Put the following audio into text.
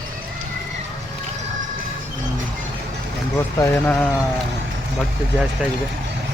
ನಮ್ಮ ದೋಸ್ತ ಏನ ಭಕ್ತಿ ಜಾಸ್ತಿ ಆಗಿದೆ.